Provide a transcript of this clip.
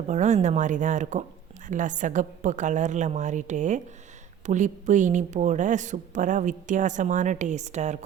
பழம் இந்த மாதிரி தான் இருக்கும். நல்லா சகப்பு கலரில் மாறிட்டு புளிப்பு இனிப்போட சூப்பராக வித்தியாசமான டேஸ்ட்டாக இருக்கும்.